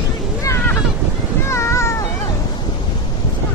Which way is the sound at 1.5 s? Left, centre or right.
Left.